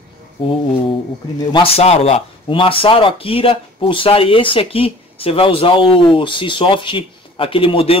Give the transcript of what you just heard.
O primeiro, o Massaro lá. O Massaro, Akira, Pulsar e esse aqui, você vai usar o Seasoft, aquele modelo.